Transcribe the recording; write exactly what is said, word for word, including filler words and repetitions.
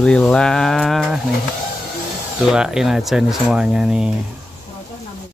Alhamdulillah nih. Doain aja nih semuanya nih.